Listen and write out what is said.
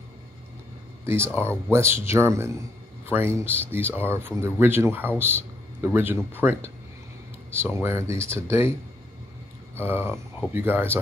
These are West German frames. These are from the original house, the original print. So I'm wearing these today. Hope you guys are